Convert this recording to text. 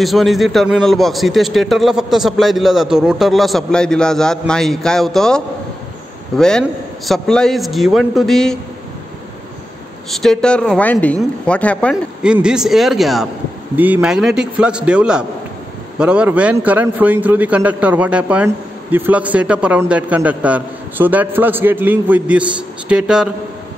This one is the terminal box. इथे स्टेटरला फक्त supply दिला जातो, रोटरला supply दिला जात नाही. काय होतं? When supply is given to the stator winding, what happened? In this air gap, the magnetic flux developed, बरोबर? When current flowing through the conductor, what happened? The flux set up around that conductor. So that flux get linked with this stator.